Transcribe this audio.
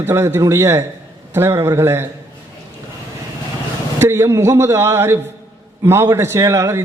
கழகத்தினுடைய தலைவர் அவர்களே, திரு எம் முகமது ஆரிஃப் மாவட்ட செயலாளர்.